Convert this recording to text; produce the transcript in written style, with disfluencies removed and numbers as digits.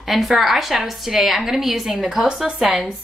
And for our eyeshadows today, I'm going to be using the Coastal Scents.